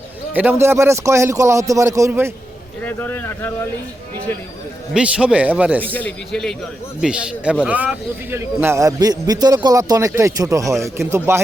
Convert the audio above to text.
এটার মধ্যে এভারেজ কয় হালি কলা হতে পারে কবির ভাই? এটা ধরেন 18 আলি, 20 আলি। 20 হবে এভারেজ? 20 আলি, 20 আলি ধরেন। 20 এভারেজ। না, ভিতরে কলা তো অনেকটাই ছোট হয়, কিন্তু বাহিরে।